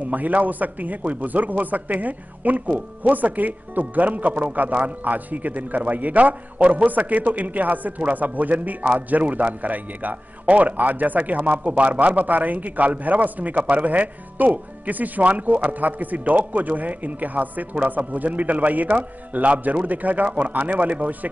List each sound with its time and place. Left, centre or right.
0.1 s a man's voice: right